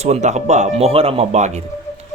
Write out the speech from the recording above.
ಹಬ್ಬ ಮೊಹರಂ ಹಬ್ಬ ಆಗಿದೆ.